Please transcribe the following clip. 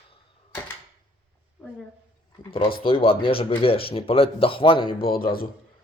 O nie. Prosto i ładnie, żeby wiesz, nie dachowania nie było od razu.